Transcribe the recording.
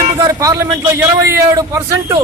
గారు పార్లమెంట్లో 27%